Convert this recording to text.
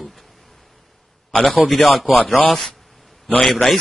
آلخو ویدال کوادراس، نایب رئیس.